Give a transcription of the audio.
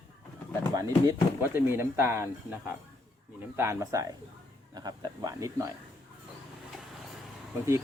ตัดหวานนิดๆผมก็จะมีน้ำตาลนะครับ มีน้ำตาลมาใส่ นะครับ ตัดหวานนิดหน่อย บางที